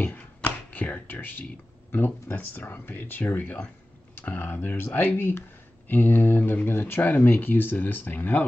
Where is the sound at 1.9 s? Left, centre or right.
Left.